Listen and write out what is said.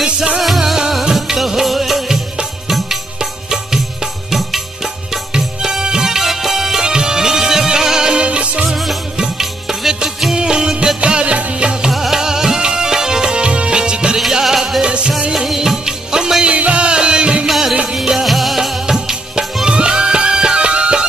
इंसान तो होए। मिर्ज़े खान दी सुन विच खून दे तर गया, विच दरिया दे साईं ओ मई वाली मर गया।